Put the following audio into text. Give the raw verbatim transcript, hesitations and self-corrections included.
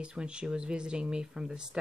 When she was visiting me from the States.